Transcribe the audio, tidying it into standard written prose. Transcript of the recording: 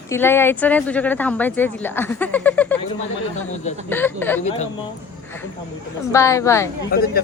तिला यायचं नाही, तुझ्याकडे थांबायचंय तिला. Bye bye.